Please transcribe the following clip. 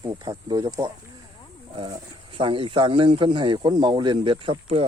ปลูกผักโดยเฉพาะ สั่งอีกสั่งหนึ่งเพิ่นให้คนเหมาเล่นเบ็ดครับเพื่อ